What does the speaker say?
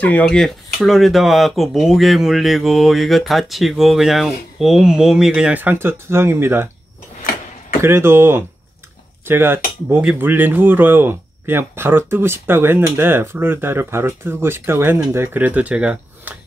지금 여기 플로리다 와갖고 모기에 물리고 이거 다치고 그냥 온 몸이 그냥 상처투성입니다. 그래도 제가 모기 물린 후로 그냥 바로 뜨고 싶다고 했는데, 플로리다를 바로 뜨고 싶다고 했는데, 그래도 제가